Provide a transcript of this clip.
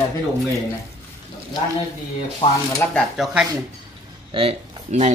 Cái đồ nghề này, lát nữa đi khoan và lắp đặt cho khách này. Đấy, này.